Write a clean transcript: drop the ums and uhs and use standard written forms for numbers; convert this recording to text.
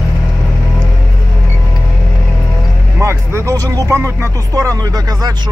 Макс, ты должен лупануть на ту сторону и доказать, что